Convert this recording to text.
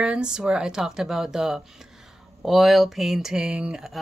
Where I talked about the oil painting.